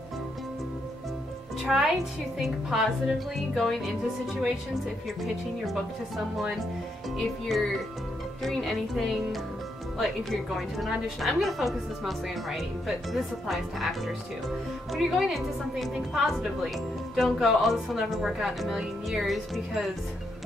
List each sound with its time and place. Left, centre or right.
1.6 s a woman's voice: centre
11.1 s a woman's voice: centre